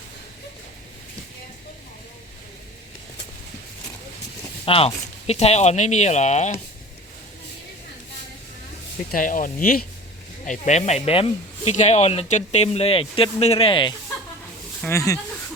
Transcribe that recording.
อ้าวพริกไทยอ่อนไม่มีเหรอ พริกไทยอ่อนยี่ ไอ้แบมไอ้แบมพริกไทยอ่อนจนเต็มเลยไอ้เจือดมือแร่